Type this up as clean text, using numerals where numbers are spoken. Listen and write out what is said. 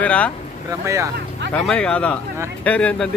పేరా? బ్రహ్మయ్య. బ్రహ్మయ్య కాదా? పేరు ఏంటంటే?